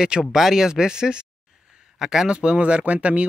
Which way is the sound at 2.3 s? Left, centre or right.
Right.